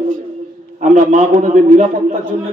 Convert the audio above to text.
আমরা মা বোনদের নিরাপত্তার জন্য।